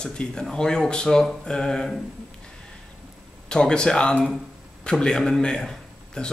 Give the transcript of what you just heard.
Tiden har ju också tagit sig an problemen med den så